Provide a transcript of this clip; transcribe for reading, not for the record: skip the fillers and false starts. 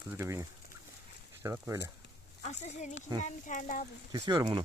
Kuzu göbeğini. İşte bak böyle. Aslında seninkinden bir tane daha buldum. Kesiyorum bunu.